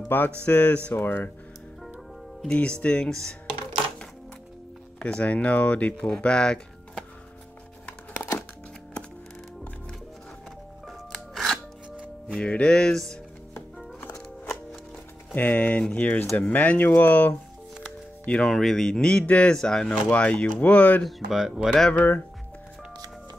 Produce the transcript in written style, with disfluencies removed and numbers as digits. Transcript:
Boxes or these things, because I know they pull back. Here it is. And here's the manual. You don't really need this. I don't know why you would, but whatever.